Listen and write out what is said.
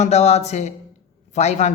দেওয়া আছে 500।